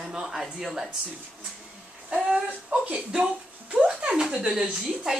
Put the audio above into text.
Vraiment à dire là-dessus. OK, donc pour ta méthodologie, tu as